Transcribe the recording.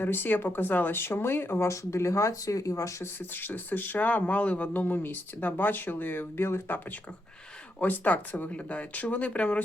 Росія показала, що ми вашу делегацію і ваші США мали в одному місці. Да, бачили в білих тапочках. Ось так це виглядає. Чи вони прям.